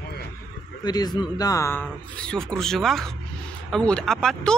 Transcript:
Да, все в кружевах. Вот. А потом.